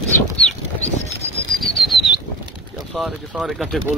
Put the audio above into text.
या सारे के सारे इकट्ठे खोल।